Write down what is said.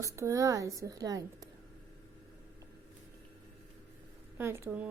Розтворяється, гляньте. Гляньте, воно.